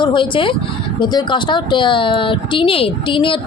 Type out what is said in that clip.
হয়েছে ভেতরের কাজটা টিনের।